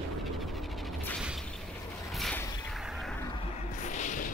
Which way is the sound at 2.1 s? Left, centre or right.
Centre.